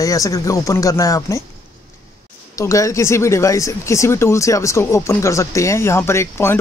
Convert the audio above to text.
ऐसे करके ओपन करना है आपने। तो गाइस किसी भी डिवाइस, किसी भी टूल से आप इसको ओपन कर सकते हैं। यहाँ पर एक पॉइंट।